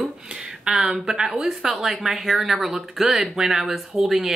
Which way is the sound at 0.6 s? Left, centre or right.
Centre.